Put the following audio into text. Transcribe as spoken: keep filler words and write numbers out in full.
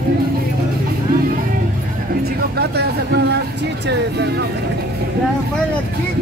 Mi chico Plata ya se fue a dar chiche desde el nombre. Ya fue la chiche.